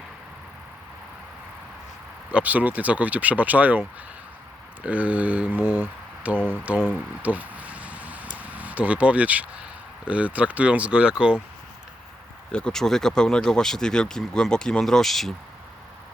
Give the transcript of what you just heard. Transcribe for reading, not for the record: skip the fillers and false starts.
Absolutnie, całkowicie przebaczają mu tą wypowiedź, traktując go jako człowieka pełnego właśnie tej wielkiej, głębokiej mądrości.